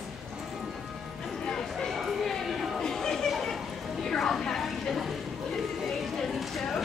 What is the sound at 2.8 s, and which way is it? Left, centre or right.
Chatter, centre.